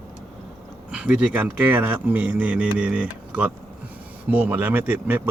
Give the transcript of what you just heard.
วิธีการแก้นะครับ มีนี่นี่นี่นี่กด ม่วงหมดแล้วไม่ติดไม่เปิด